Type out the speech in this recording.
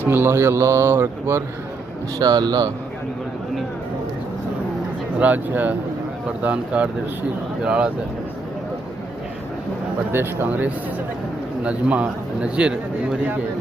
ಬಿಸ್ಮಿಲ್ಲಾಹಿ ಅಲ್ಲಾಹು ಅಕ್ಬರ್. ಇನ್ಶಾ ಅಲ್ಲಾ. ರಾಜ್ಯ ಪ್ರಧಾನ ಕಾರ್ಯದರ್ಶಿ ಕೇರಳದ ಪ್ರದೇಶ ಕಾಂಗ್ರೆಸ್ ನಜ್ಮಾ ನಜೀರ್ ಇವರಿಗೆ.